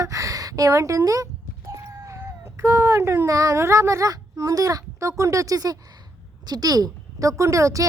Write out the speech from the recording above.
ఏమంటుంది? కో అంటుందా? నువ్వు రా మరి, రా ముందుకు రా, తొక్కుంటూ వచ్చేసి చిట్టి, తొక్కుంటూ వచ్చి.